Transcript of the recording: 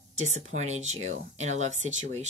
disappointed you in a love situation.